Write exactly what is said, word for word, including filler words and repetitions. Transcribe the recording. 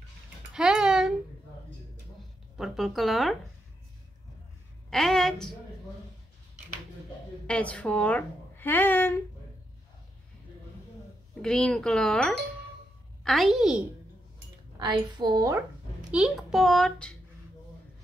Hen. Purple color. H. H for hen. Green color. I. I for ink pot.